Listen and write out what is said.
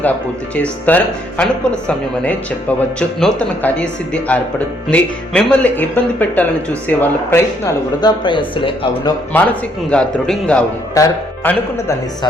పూర్తి చేస్తారు. అనుకూల సమయం అనే చెప్పవచ్చు. నూతన కార్యసిద్ధి ఏర్పడుతుంది. మిమ్మల్ని ఇబ్బంది పెట్టాలని చూసే వాళ్ళ ప్రయత్నాలు వృధా ప్రయాసలే అవును. మానసికంగా దృఢంగా ఉంటారు. అనుకున్న దాన్ని.